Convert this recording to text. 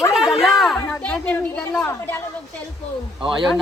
Wala dala. Nagdala dala. Padala og cellphone. Oh, ayaw na.